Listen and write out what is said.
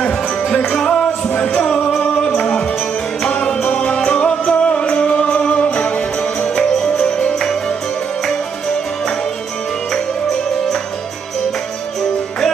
Νεκράς με τώρα, βαρβαροκολόνα.